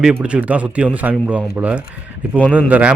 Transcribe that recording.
பிடிச்சிக்கிட்டு தான் சுற்றி வந்து சாமி கும்பிடுவாங்க போல். இப்போ வந்து இந்த ரேம்ப்.